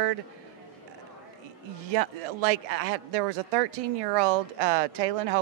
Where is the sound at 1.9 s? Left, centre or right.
Right.